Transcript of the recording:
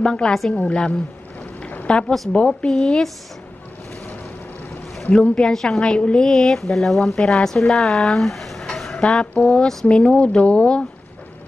Ibang klaseng ulam. Tapos bopis, lumpiang Shanghai ulit, 2 piraso lang. Tapos menudo.